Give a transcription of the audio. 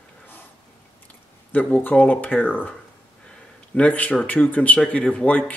that we'll call a pair. Next are two consecutive white